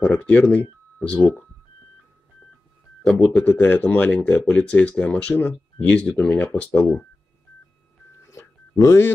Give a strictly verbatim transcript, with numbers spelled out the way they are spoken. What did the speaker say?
Характерный звук. Как будто какая-то маленькая полицейская машина ездит у меня по столу. Ну и